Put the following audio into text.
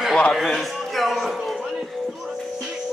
What happened?